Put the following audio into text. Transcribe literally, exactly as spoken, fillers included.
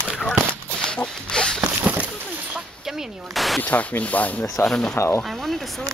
Get me a new one. You talked me into buying this. I don't know how. I wanted a soda.